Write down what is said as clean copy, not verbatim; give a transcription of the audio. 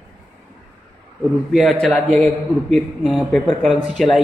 रुपया चला दिया गया, रुपये पेपर करेंसी चलाई।